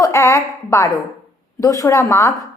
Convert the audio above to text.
1/12, 2রা মাঘ।